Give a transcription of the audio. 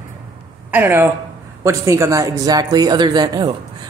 I don't know what to think on that exactly, other than, oh.